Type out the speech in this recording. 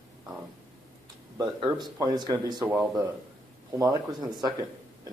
But Erb's point is going to be so while the pulmonic was in the second